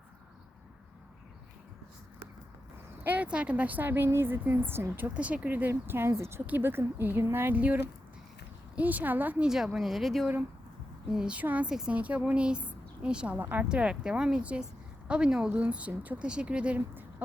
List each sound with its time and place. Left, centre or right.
3.0 s speech: centre
6.4 s speech: right
8.7 s speech: centre
9.7 s speech: centre
11.1 s speech: centre
11.7 s speech: centre
11.9 s a woman's voice: centre
13.7 s speech: centre